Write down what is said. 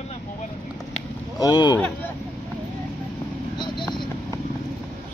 Oh.